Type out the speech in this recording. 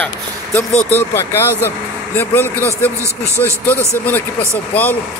Estamos voltando para casa. Lembrando que nós temos excursões toda semana aqui para São Paulo.